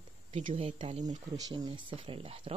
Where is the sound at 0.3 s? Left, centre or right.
Right.